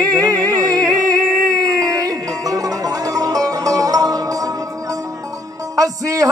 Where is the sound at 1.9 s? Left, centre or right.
Right.